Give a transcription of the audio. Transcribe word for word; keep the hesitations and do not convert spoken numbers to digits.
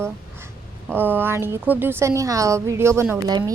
आणि खूप दिवसांनी हा व्हिडिओ बनवला आहे मी.